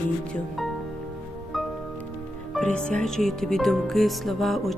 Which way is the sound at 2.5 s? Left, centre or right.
Centre.